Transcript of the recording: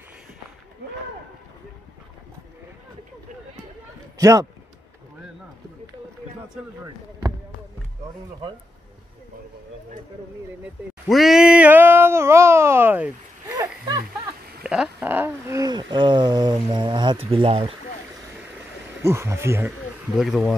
Jump! It's not tennis right. The other ones are hard. We have arrived! Oh man, I have to be loud. Ooh, my feet hurt. But look at the water.